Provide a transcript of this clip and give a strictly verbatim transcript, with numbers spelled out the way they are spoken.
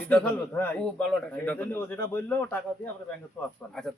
ফেলবে তো, হ্যাঁ। খুব ভালো একটা সিদ্ধান্ত। এই জন্য ও যেটা বললো, ও টাকা দিয়ে আমরা ব্যাংকে তো আসবেন। আচ্ছা।